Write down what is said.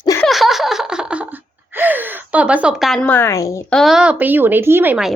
เปิดประสบการณ์ใหม่ เออ ไปอยู่ในที่ใหม่